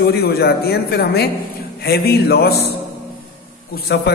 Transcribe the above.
चोरी हो जाती है, फिर हमें हैवी लॉस को सफर।